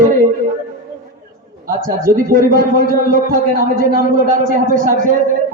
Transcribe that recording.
আচ্ছা, যদি পরিবার পরিজন লোক থাকেন, আমি যে নামগুলো ডাকছি হাফেজ সাহেবদের।